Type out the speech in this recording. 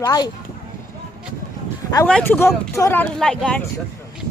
Right. I'm going to go turn on the light, guys.